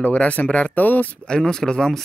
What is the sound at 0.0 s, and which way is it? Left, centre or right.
Speech, left.